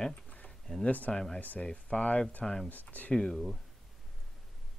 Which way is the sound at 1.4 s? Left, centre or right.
Left.